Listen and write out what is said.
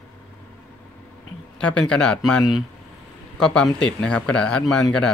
ถ้าเป็นกระดาษมัน ก็ปั๊มติดนะครับ กระดาษอาร์ตมันกระดาษ